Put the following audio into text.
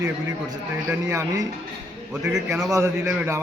এগুলি করছে। তো এটা নিয়ে আমি ওদেরকে কেন বাধা দিলাম এটা।